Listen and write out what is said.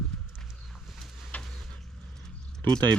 Tutaj